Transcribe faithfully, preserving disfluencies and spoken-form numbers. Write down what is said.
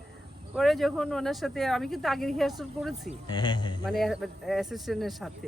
পরে যখন ওনার সাথে আমি কিন্তু আগে রিহার্সাল করেছি, মানে অ্যাসিস্ট্যান্টের সাথে।